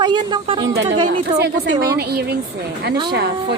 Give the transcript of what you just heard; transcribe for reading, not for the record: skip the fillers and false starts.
Ayan lang, parang Yung dalawa. kagaya nito. Puti, Kasi kasama oh. yan na earrings eh. Ano siya?